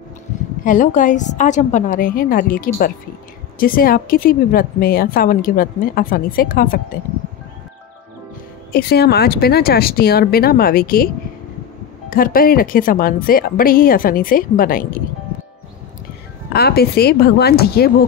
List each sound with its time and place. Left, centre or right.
0.7 s a woman's voice: left
8.7 s a woman's voice: left
12.1 s a woman's voice: left
16.5 s a woman's voice: left